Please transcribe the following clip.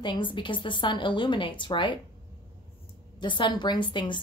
Things because the sun illuminates, right? The sun brings things.